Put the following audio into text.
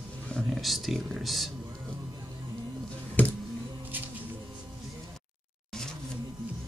Put on here Steelers.